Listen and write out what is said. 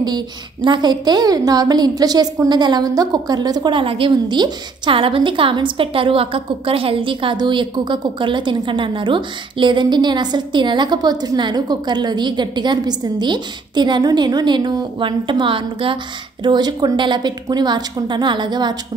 నాకైతే నార్మల్ ఇంట్లో చేసుకున్నది ఎలా ఉందో కుక్కర్లోది కూడా అలాగే ఉంది. చాలామంది కామెంట్స్ పెట్టారు, అక్క కుక్కర్ హెల్దీ కాదు, ఎక్కువగా కుక్కర్లో తినకండి అన్నారు. లేదండి, నేను అసలు తినలేకపోతున్నాను కుక్కర్లోది, గట్టిగా అనిపిస్తుంది, తినను నేను. వంట మామూలుగా రోజు కుండ ఎలా పెట్టుకుని వార్చుకుంటానో అలాగే వార్చుకుంటాను.